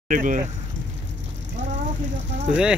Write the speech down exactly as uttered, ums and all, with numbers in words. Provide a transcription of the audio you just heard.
زه.